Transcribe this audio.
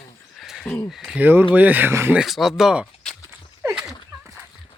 ఎవరు పోయేది ఉంది చూద్దాం.